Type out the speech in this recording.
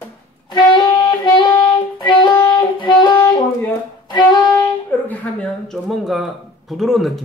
이렇게 하면 좀 뭔가 부드러운 느낌.